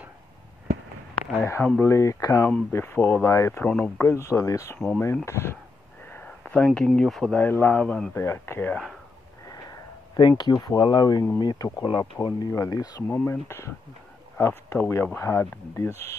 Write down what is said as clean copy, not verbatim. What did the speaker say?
I humbly come before thy throne of grace at this moment, thanking you for thy love and thy care. Thank you for allowing me to call upon you at this moment after we have had this.